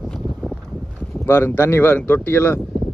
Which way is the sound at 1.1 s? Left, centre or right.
Centre.